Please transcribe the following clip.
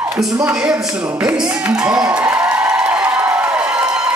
Mr. Monte Anderson on bass guitar.